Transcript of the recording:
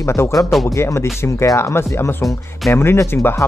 ꯃꯇꯧ ꯀꯔꯝ ꯇꯧꯕꯒꯦ ꯑꯃꯗꯤ ꯁꯤꯝ ꯀꯌꯥ ꯑꯃꯁꯨꯡ ꯃꯦꯃꯣꯔꯤꯅꯆꯤꯡꯕ।